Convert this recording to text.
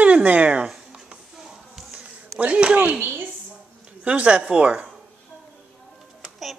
In there? What are you doing? Babies. Who's that for?